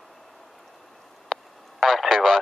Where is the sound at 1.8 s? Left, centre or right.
Centre.